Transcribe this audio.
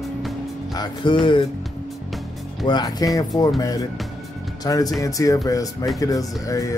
I could, well, I can format it, turn it to NTFS, make it as a